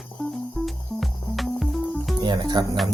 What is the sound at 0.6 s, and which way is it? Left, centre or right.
Music, centre.